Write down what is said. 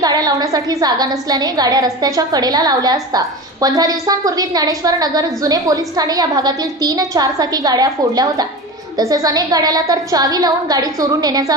गाड्या लावण्यासाठी जागा नसल्याने गाड्या रस्त्याच्या कडेला लावल्या असता 15 दिवसांपूर्वी ज्ञानेश्वर नगर जुने पोलीस ठाणे या भागातील 3 चारचाकी गाड्या फोडल्या होत्या. तसेच अनेक गाड्याला तर चावी लावून गाडी चोरून नेण्याचा.